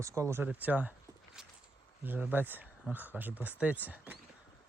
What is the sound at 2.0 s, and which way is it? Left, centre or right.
Speech, right.